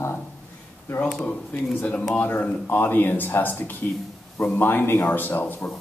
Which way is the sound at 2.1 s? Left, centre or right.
Left.